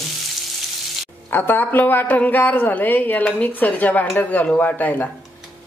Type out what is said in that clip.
आता आपलं वाटण गार झालंय, याला मिक्सरच्या भांड्यात घालू वाटायला.